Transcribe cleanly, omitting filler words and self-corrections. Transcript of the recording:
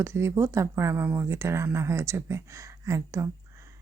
হতে দিব, তারপর আমার মুরগিটা রান্না হয়ে যাবে একদম।